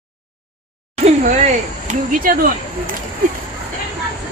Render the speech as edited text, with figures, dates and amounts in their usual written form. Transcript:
होय, दोघीच्या दोन.